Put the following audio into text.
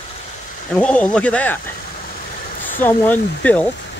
And whoa, look at that. Someone built